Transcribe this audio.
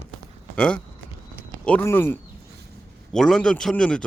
에? 어른은 월남전 참전했지.